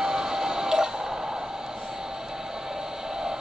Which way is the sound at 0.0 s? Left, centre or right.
Centre.